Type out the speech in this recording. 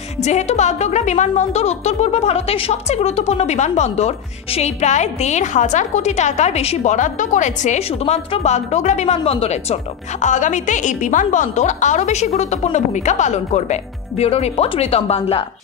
যেহেতু বাগডোগরা বিমানবন্দর উত্তর পূর্ব ভারতের সবচেয়ে গুরুত্বপূর্ণ বিমানবন্দর, সেই প্রায় ১,৫০০ কোটি টাকার বেশি বরাদ্দ করেছে শুধুমাত্র বাগডোগরা বিমানবন্দরের জন্য। আগামীতে এই বিমানবন্দর আরও বেশি গুরুত্বপূর্ণ ভূমিকা পালন করবে। Bureau report, Ritam Bangla.